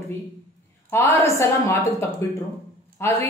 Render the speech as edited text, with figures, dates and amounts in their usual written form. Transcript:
6 ಸಲ ಮಾತಿಗೆ ತಪ್ಪಿಟ್ರು. ಆದ್ರೆ.